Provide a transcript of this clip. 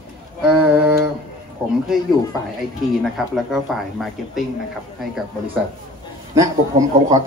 ผมเคยอยู่ฝ่ายไอทีนะครับ แล้วก็ฝ่าย marketing นะครับ ให้กับบริษัท นะผมขอ